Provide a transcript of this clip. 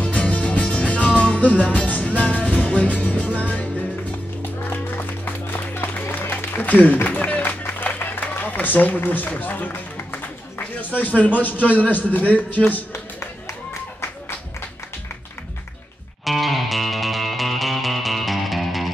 And all the lights light away the blinded. Thank you. Half a song with no stress. Cheers, thanks very much. Enjoy the rest of the day. Cheers.